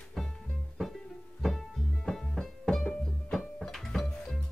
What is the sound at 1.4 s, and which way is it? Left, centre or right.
Music, centre.